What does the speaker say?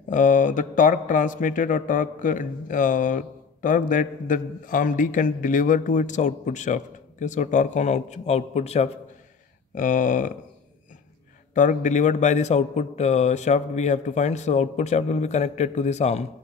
The torque transmitted or torque that the arm D can deliver to its output shaft. Okay, so torque on output shaft, torque delivered by this output shaft we have to find. So output shaft will be connected to this arm.